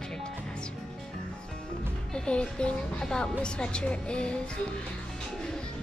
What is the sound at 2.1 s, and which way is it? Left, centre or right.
Music, left.